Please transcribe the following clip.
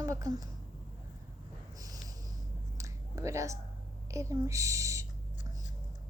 Bakın. Bu biraz erimiş.